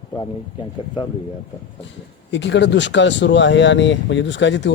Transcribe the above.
पाणी टँकर चालू आहे आता सध्या. एकीकडे दुष्काळ सुरू आहे आणि म्हणजे दुष्काळाची तीव्रता.